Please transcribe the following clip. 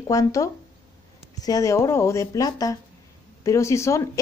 Cuanto sea de oro o de plata, pero si son